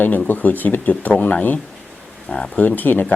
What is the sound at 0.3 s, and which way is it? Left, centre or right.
Speech, left.